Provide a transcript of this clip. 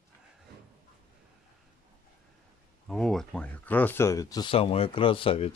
Вот моя красавица, самая красавица.